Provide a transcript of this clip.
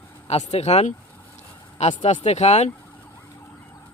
আস্তে খান, আস্তে আস্তে খান।